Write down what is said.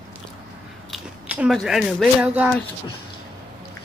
I'm about to end the video, guys.